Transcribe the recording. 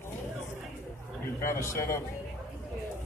We kind of set up.